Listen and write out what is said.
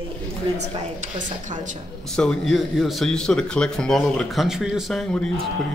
Influenced by Xhosa culture. So you sort of collect from all over the country, you're saying? What do you?